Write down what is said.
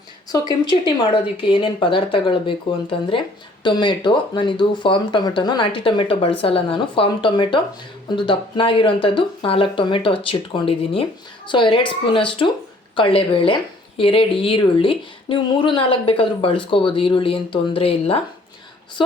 So ಕೆಂಪು ಚಟ್ನಿ ಮಾಡೋದಕ್ಕೆ ಏನೇನು ಪದಾರ್ಥಗಳು ಬೇಕು ಅಂತಂದರೆ ಟೊಮೆಟೊ, ನಾನಿದು ಫಾರ್ಮ್ ಟೊಮೆಟೊನ, ನಾಟಿ ಟೊಮೆಟೊ ಬಳಸಲ್ಲ ನಾನು. ಫಾರ್ಮ್ ಟೊಮೆಟೊ ಒಂದು ದಪ್ಪನಾಗಿರೋಂಥದ್ದು 4 ಟೊಮೆಟೊ ಹಚ್ಚಿಟ್ಕೊಂಡಿದ್ದೀನಿ. ಸೊ 2 ಸ್ಪೂನಷ್ಟು ಕಡಲೆಬೇಳೆ, 2 ಈರುಳ್ಳಿ, ನೀವು 3-4 ಬೇಕಾದರೂ ಬಳಸ್ಕೋಬೋದು ಈರುಳ್ಳಿ, ಏನು ತೊಂದರೆ ಇಲ್ಲ. ಸೊ.